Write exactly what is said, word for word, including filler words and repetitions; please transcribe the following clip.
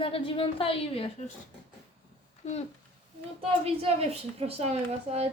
Dziewiąta i wiesz już. Mm. No to widzowie, przepraszamy was, ale